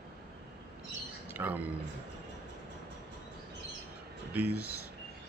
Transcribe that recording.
These.